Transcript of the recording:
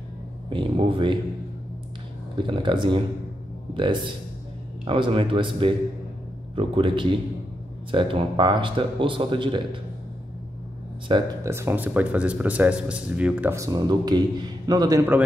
Vem em mover, clica na casinha, desce, armazenamento USB, procura aqui, certo? Uma pasta ou solta direto, certo? Dessa forma você pode fazer esse processo, vocês viram que tá funcionando ok, não tá tendo problema.